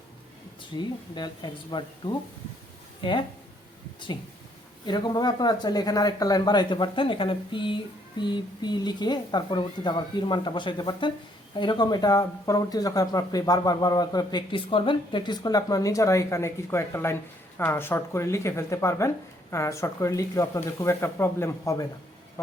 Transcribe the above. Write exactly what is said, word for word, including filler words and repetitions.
Three del x bar two A three. এরকমভাবে আপনারা চাইলে এখানে আরেকটা লাইন বাড়াইতে পারতেন। এখানে P P P লিখে তার পরবর্তীতে আবার পির মানটা বসাইতে পারতেন। এরকম এটা পরবর্তীতে যখন আপনার প্রে- বারবার বারবার করে প্র্যাকটিস করবেন, প্র্যাকটিস করলে আপনার নিজেরাই এখানে কি কয়েকটা লাইন শর্ট করে লিখে ফেলতে পারবেন। শর্ট করে লিখলেও আপনাদের খুব একটা প্রবলেম হবে না।